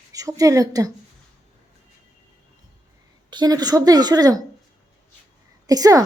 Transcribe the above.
শব্দ এলো একটা, কি যেন একটা শব্দ এসে, সরে যাও, দেখছো?